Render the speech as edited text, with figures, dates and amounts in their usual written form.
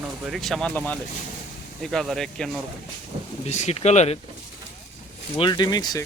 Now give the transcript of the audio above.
रुपये. रिक्षा मारला माल आहे. 1091 रुपये. बिस्किट कलर आहेत, गोल्टी मिक्स आहे.